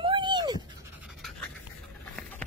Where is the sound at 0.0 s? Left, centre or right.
Right.